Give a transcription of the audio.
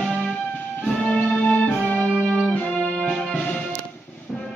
(no speech)